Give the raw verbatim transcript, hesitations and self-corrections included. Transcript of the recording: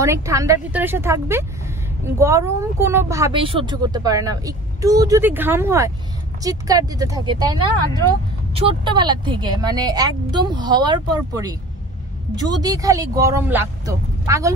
অনেক ঠান্ডার ভিতরে এসে থাকবে, গরম কোনোভাবেই সহ্য করতে পারে না। একটু যদি ঘাম হয় চিৎকার দিতে থাকে, তাই না আদ্র? ছোট্টবেলা থেকে, মানে একদম হওয়ার পরপরই যদি খালি গরম লাগতো পাগল।